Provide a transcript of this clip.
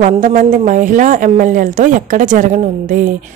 100 మంది మహిళా ఎమ్మెల్యేలతో ఎక్కడ జరగనుంది?